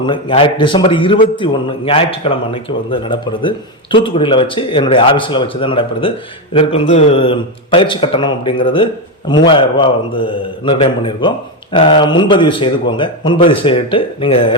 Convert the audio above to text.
ஞாயிற்று டிசம்பர் 21 ஞாயிற்றுக்கிழமை அன்னைக்கு வந்து நடைபெறுது. தூத்துக்குடியில் வச்சு என்னுடைய ஆஃபீஸில் வச்சு தான் நடைபெறுது. இதற்கு வந்து பயிற்சி கட்டணம் அப்படிங்கிறது 3000 ரூபா வந்து நிர்ணயம் பண்ணியிருக்கோம். முன்பதிவு செய்துக்கோங்க. முன்பதிவு செய்துட்டு நீங்கள்.